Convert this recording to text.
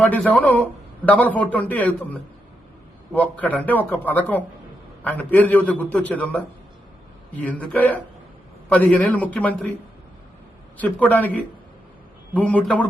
47 4420 అవుతుంది. ఒక్కటంటే ఒక్క పథకం ఆయన పేరు చెబితే గుర్తొచ్చేది ఉందా? ఎందుకయ్యా 15 ఏళ్ళు ముఖ్యమంత్రి చెప్పుకోవడానికి? భూమి పుట్టినప్పుడు.